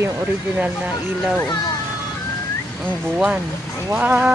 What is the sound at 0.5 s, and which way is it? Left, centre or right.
Speech, centre.